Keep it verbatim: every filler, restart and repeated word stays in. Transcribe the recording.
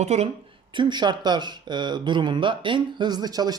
Motorun tüm şartlar e, durumunda en hızlı çalıştığı